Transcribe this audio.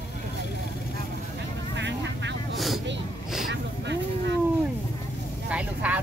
ใส่ลูกสาว